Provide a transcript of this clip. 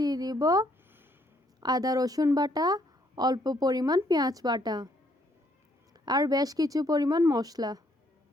দিয়ে দিব আদা রসুন বাটা, অল্প পরিমাণ পেঁয়াজ বাটা আর বেশ কিছু পরিমাণ মশলা।